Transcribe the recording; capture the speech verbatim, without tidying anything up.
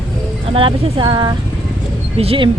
Ah, malapit siya sa B G M.